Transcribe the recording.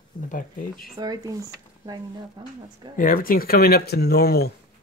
On the back page. So everything's lining up, huh? That's good. Yeah, everything's coming up to normal.